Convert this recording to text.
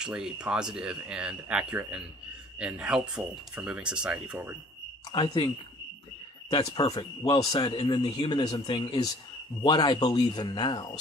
Positive and accurate and helpful for moving society forward. I think that's perfect. Well said. And then the humanism thing is what I believe in now.